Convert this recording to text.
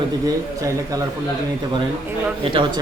দিকে চাইলে কালারফুল এগুলো নিতে পারেন। এটা হচ্ছে।